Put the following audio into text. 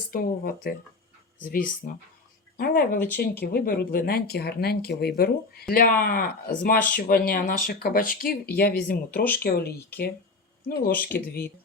Використовувати, звісно. Але величенькі виберу, длинненькі, гарненькі виберу. Для змащування наших кабачків я візьму трошки олійки, ну, ложки дві.